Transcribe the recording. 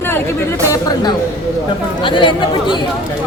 ആയിരിക്കും ഇതിൽ പേപ്പർ ഉണ്ടാവും. അതിൽ എന്നെ പറ്റി.